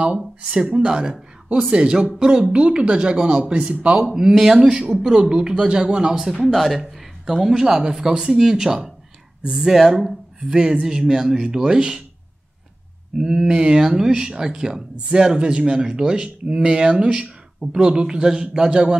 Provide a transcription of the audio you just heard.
Secundária. Ou seja, é o produto da diagonal principal menos o produto da diagonal secundária. Então, vamos lá, vai ficar o seguinte, ó, 0 vezes menos 2 menos, aqui, ó, 0 vezes menos 2 menos o produto da diagonal.